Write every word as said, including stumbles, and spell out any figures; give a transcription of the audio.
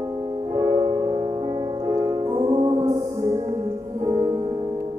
多すぎて。